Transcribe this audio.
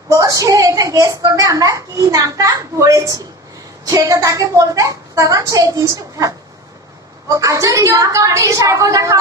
সে এটা গেস করবে আমরা কি নামটা ধরেছি, সেটা তাকে বলবে, তখন সেই জিনিসটা উঠাবে। আর যদি কেউ কাউকে ইশারা করে।